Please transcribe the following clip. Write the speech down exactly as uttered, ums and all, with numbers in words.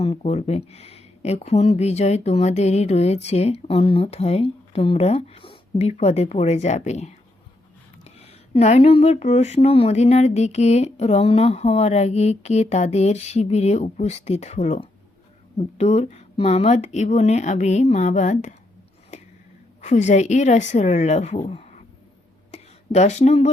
করবে। এখন বিজয় তোমাদেরই রয়েছে, অন্যথায় তোমরা বিপদে পড়ে যাবে। নয় নম্বর প্রশ্ন, মদিনার দিকে রওনা হওয়ার আগে কে তাদের শিবিরে উপস্থিত হলো? উত্তর, মাবাদ ইবনে আবি মাবাদ খুজাই রাসূলুল্লাহ। দশ নম্বর।